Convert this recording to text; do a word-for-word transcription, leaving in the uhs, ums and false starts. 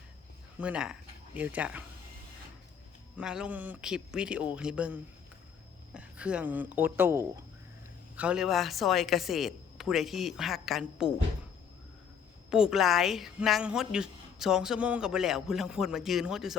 มื้อหน้าเดี๋ยวจะมาลงคลิปวิดีโอให้เบิ่งเครื่อง auto เขาเรียกว่าซอยเกษตร ผู้ใดที่ฮักการปลูก ปลูกหลายนั่งฮดอยู่สองชั่วโมงก็บ่แล้วผู้ลางคนมายืนฮดอยู่